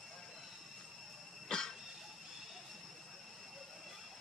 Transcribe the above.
(no speech)